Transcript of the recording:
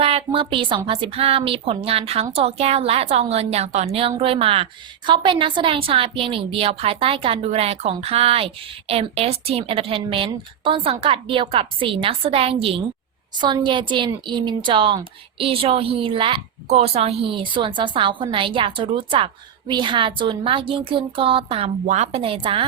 รกเมื่อปี 2015 มีผลงานทั้งจอแก้วและจอเงินอย่างต่อเนื่องเรื่อยมา เขาเป็นนักแสดงชายเพียงหนึ่งเดียวภายใต้การดูแลของค่าย MS Team Entertainment ต้นสังกัดเดียวกับ 4 นักแสดงหญิง ซนเยจิน อีมินจอง อีโชฮี และโกซอฮี ส่วนสาวๆ คนไหนอยากจะรู้จักวีฮาจุนมากยิ่งขึ้นก็ตามว้าไปเลยจ้า